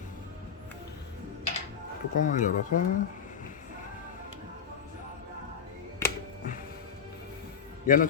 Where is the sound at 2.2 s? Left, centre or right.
Left.